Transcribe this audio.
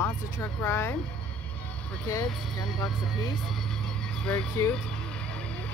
Monster truck ride for kids, 10 bucks a piece. It's very cute.